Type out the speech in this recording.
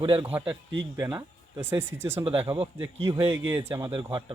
আর ঘরটা টিকবে না। তো সেই সিচুয়েশনটা দেখাবো যে কি হয়ে গিয়েছে আমাদের ঘরটার।